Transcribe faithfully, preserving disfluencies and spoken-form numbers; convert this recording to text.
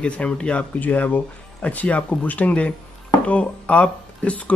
के सेवेंटी आपकी जो है वो अच्छी आपको बूस्टिंग दे, तो आप इसको।